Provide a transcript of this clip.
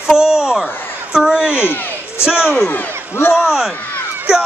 4, 3, 2, 1, go!